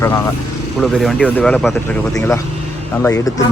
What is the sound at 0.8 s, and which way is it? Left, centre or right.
Speech, centre.